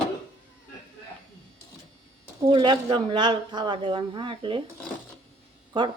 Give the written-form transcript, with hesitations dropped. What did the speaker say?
ફૂલ એકદમ લાલ થવા દેવાનું, હા, એટલે.